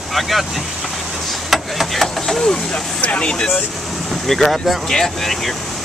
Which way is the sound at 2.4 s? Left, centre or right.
Left.